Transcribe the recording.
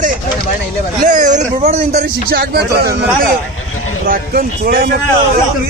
ಇಲ್ಲೇ ಇವ್ರಿಗೆ ಬಿಡ್ಬಾರ್ದು, ಇಂಥವ್ರಿಗೆ ಶಿಕ್ಷೆ ಹಾಕ್ಬೇಕು. ಅಕ್ಕನ್ ಸೊಳೆ ಮಕ್ಕಳು.